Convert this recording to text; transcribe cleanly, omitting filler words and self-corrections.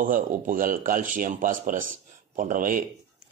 உப்புகள், calcium, phosphorus போன்றவை.